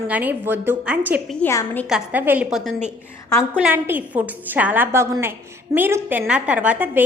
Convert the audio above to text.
కానీ వద్దు అని చెప్పి యామిని కాస్త వెళ్ళిపోతుంది. Uncle aunty foods చాలా బాగున్నాయి, మీరు తిన్న తర్వాత.